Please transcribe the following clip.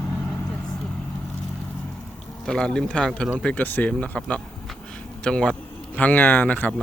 ตลาดริมทางถนนเพชรเกษมนะครับเนาะ จังหวัดพังงานะครับ